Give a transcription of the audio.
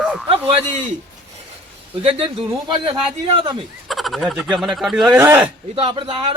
હા ભુવાજી, ઉગન જઈને ધૂણવું પડશે, સાચી જાઓ તમે. એ જગ્યા મને કાઢી લાગે છે. એ તો આપણે.